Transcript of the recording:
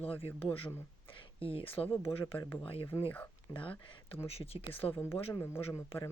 Слові Божому. І Слово Боже перебуває в них, да? Тому що тільки Словом Божим ми можемо перемогти.